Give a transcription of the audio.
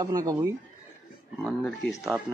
स्थापना कब हुई? मंदिर की स्थापना।